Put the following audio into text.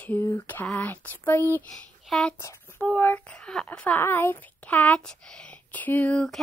2 cats, 3 cats, 4, 5 cats, 2 cats.